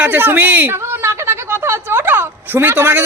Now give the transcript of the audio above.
আছে সুমি। দেখো নাকে নাকে কথা হচ্ছে, ওঠো। সুমি তোমাকে।